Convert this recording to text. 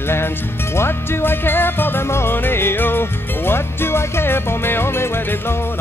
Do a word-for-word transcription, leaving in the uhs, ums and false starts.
Lands? What do I care for the money, oh? What do I care for me only wedded lord?